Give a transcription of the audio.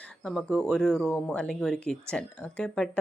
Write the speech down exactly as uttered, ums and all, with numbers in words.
നമുക്ക് ഒരു റൂം അല്ലെങ്കിൽ ഒരു കിച്ചൺ ഒക്കെ പെട്ടെന്ന്.